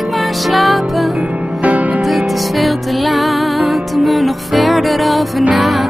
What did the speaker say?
Maar slapen, want het is veel te laat om er nog verder over na.